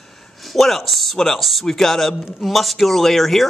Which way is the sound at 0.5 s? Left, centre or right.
Centre.